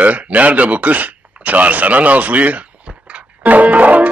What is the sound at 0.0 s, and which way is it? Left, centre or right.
Speech, right.